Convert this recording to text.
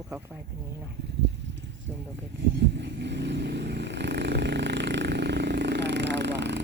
ภูเขาไฟเป็นอย่างนี้เนาะ ซูมดูใกล้ๆ ทางลาวา